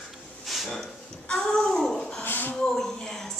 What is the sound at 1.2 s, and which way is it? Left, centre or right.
A child's voice, centre.